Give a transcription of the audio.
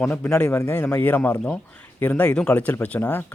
பின்னாடி வந்து இந்த மாதிரி ஈரமாக இருந்தால் இதுவும் கழிச்சல் பிரச்சனை.